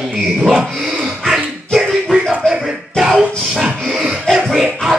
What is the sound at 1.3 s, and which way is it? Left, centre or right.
Dog, centre.